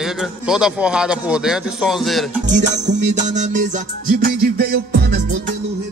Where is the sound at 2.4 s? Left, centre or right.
Right.